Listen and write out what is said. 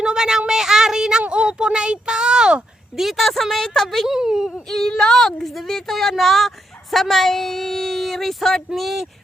Sino man ang may-ari ng upo na ito? Dito sa may tabing ilog. Dito yan, no? Sa may resort ni